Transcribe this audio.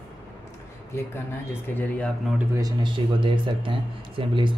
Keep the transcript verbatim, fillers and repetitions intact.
Click करना है, जिसके जरिए आप नोटिफिकेशन हिस्ट्री को देख सकते हैं। सिंपली इस